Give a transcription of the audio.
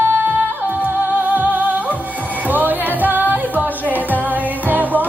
Ой, дай, Боже, дай небо.